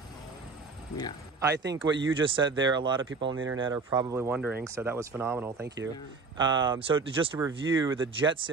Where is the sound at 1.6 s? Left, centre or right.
Right.